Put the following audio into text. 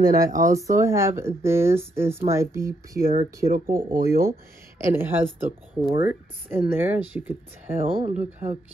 And then I also have, this is my BePure cuticle oil, and it has the quartz in there, as you could tell. Look how